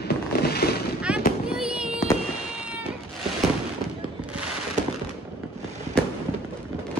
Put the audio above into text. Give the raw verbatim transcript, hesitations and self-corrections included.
Happy New Year!